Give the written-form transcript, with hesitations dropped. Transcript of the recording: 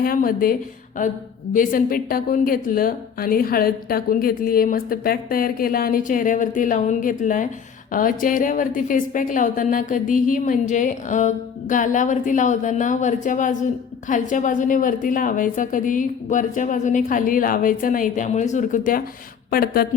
ह्यामध्ये बेसन पीठ टाकून घेतलं आणि हळद टाकून घेतली आहे. मस्त पॅक तयार केला आणि चेहऱ्यावरती लावून घेतला आहे. चेहऱ्यावरती फेस पॅक लावताना कधीही म्हणजे गालावरती लावताना वरच्या बाजू खालच्या बाजूने वरती लावायचा, कधी वरच्या बाजूने खाली लावायचा नाही, त्यामुळे सुरकुत्या पडतात.